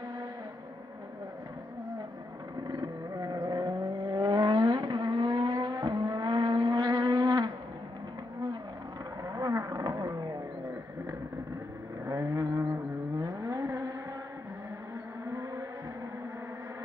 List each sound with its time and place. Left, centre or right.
2.6 s vehicle: right
5.5 s vehicle: right
9.3 s wild animals: right
12.1 s vehicle: right